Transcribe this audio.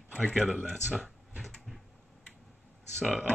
I get a letter. So